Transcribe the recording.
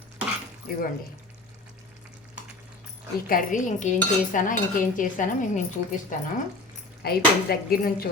ఇదిగోండి ఈ కర్రీ ఇంకేం చేశానో మీకు నేను చూపిస్తాను. అయిపోయింది దగ్గర నుంచి.